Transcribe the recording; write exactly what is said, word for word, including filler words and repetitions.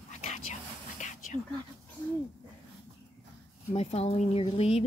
I got you. I got you. You gotta pee. Am I following your lead?